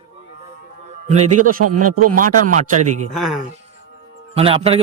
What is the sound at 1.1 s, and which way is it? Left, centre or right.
Speech, right.